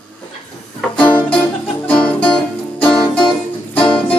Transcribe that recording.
(no speech)